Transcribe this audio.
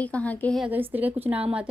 कहाँ के हैं। अगर इस तरह के कुछ नाम आते।